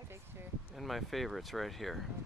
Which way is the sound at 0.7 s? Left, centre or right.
Centre.